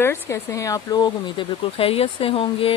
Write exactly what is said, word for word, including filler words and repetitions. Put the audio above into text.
कैसे हैं आप लोग? उम्मीद है बिल्कुल खैरियत से होंगे।